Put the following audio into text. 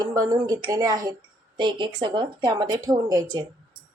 बनवून घेतलेले आहेत, ते एक एक सगळं त्यामध्ये ठेवून घ्यायचे.